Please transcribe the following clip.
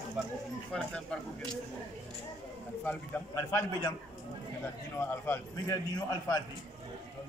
Barko. Fana sa barko ke. Alfaalu bi jaŋ. Alfaalu be jaŋ. Keta diinoo alfaalu ti. Miŋ keta diinoo alfaalu ti. Itolu